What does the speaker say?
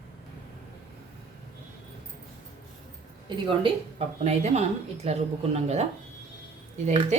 ఇదిగోండి పప్పునైతే మనం ఇట్లా రుబ్బుకున్నాం కదా, ఇదైతే.